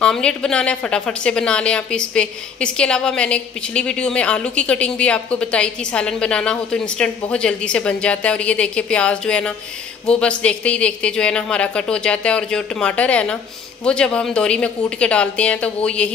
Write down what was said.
Omelette बनाना है फटाफट से बना लें आप इस पर। इसके अलावा मैंने एक पिछली वीडियो में आलू की कटिंग भी आपको बताई थी, सालन बनाना हो तो इंस्टेंट बहुत जल्दी से बन जाता है। और ये देखिए प्याज जो है ना वो बस देखते ही देखते जो है ना हमारा कट हो जाता है। और जो टमाटर है ना वो जब हम दोरी में कूट के डालते हैं तो वो यही।